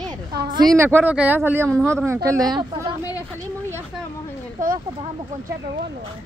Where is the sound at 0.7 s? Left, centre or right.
Centre.